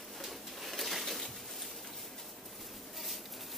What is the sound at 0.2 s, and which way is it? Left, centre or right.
Pigeon, centre.